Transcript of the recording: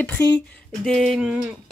J'ai pris des